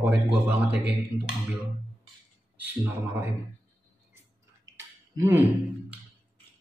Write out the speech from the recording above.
Favorit gua banget ya geng untuk ambil. Bismillahirrahmanirrahim.